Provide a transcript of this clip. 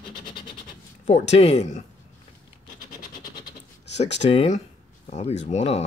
14. 16. All these one-offs.